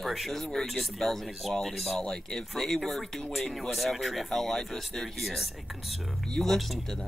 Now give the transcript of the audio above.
This is where you get the Bell's inequality about, like, if they were doing whatever the hell I just did here, you listen to them.